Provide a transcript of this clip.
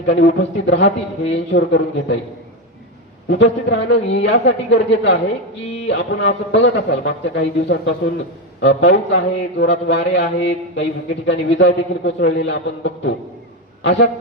ठिकाणी उपस्थित राहतील हे एन्श्युअर करून घेता येईल. उपस्थित राहणं हे यासाठी गरजेचं आहे की आपण असं बघत असाल, मागच्या काही दिवसांपासून पाऊस आहे, जोरात वारे आहेत, काही ठिकाणी विजा देखील कोसळलेला आपण बघतो. अशा.